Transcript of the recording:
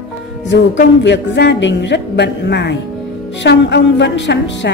Dù công việc gia đình rất bận mải, song ông vẫn sẵn sàng.